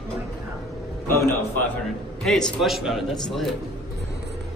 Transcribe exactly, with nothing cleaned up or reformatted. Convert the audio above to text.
Oh no, five hundred. Hey, it's flush mounted. That's lit.